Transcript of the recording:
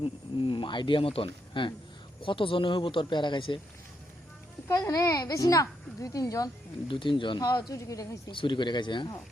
Idea মতন, হ্যাঁ, কত জনে হইব তোর পেয়ারা খাইছে? কয়জনে? বেশি না, দুই তিনজন। দুই তিনজন। হ্যাঁ, চুরি করে খাইছি। চুরি করে খাইছে, হ্যাঁ। হ্যাঁ।